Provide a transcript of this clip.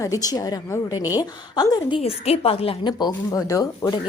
அதிர்ச்சி ஆகிறாங்க. உடனே அங்கேருந்து எஸ்கேப் ஆகலான்னு போகும்போது உடனே.